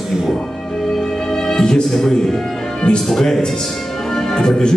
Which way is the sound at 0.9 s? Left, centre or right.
Centre.